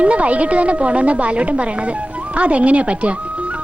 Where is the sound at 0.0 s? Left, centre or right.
Right.